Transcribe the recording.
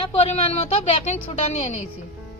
পরিমাণ মতো baking soda নিয়ে নিয়েছি।